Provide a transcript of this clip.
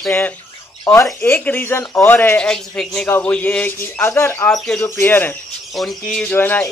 हैं। और एक रीज़न और है एग्स फेंकने का, वो ये है कि अगर आपके जो पेयर हैं उनकी जो है ना।